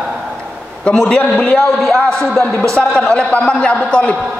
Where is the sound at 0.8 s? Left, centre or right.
Centre.